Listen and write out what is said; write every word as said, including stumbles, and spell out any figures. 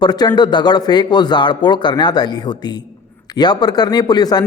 प्रचंड दगडफेक व जाळपोळ करण्यात आली होती. या प्रकरणी पोलिसांनी.